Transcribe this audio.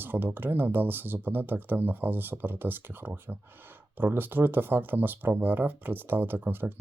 Сходу України вдалося зупинити активну фазу сепаратистських рухів. Проілюструйте фактами спроби РФ представити конфлікт.